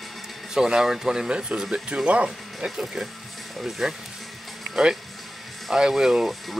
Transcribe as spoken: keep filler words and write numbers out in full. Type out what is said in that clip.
So an hour and twenty minutes was a bit too long. That's okay. I was drinking. All right. I will.